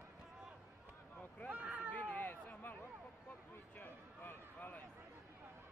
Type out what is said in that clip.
Pa kratko su bili, samo malo, op, op, op i ćao. Hvala, hvala im.